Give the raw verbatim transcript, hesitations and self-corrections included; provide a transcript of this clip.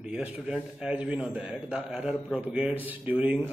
Dear student, as we know that the error propagates during